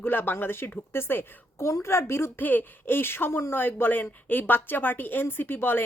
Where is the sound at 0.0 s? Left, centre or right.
Left.